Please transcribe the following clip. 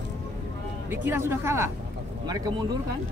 Dikira sudah kalah, mereka mundur kan?